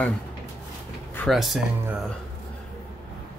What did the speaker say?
I'm pressing.